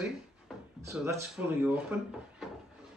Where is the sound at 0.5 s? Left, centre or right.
Centre.